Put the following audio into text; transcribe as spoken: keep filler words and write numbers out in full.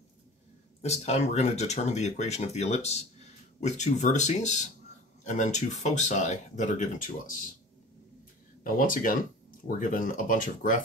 This time we're going to determine the equation of the ellipse with two vertices and then two foci that are given to us. Now once again, we're given a bunch of graph